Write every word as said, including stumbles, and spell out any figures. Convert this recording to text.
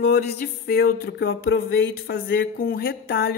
Flores de feltro que eu aproveito fazer com o retalho.